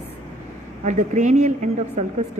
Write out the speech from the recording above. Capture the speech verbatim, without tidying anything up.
At the cranial end of sulcus.